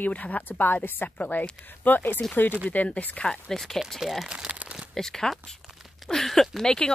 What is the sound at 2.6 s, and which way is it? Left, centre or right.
Speech, left.